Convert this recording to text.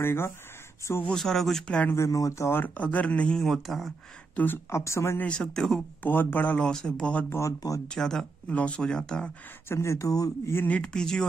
पड़ेगा। सो वो सारा कुछ प्लान वे में होता, और अगर नहीं होता तो आप समझ नहीं सकते हो, बहुत बड़ा लॉस है, बहुत बहुत बहुत ज़्यादा लॉस हो जाता, समझे। तो ये नीट पीजी।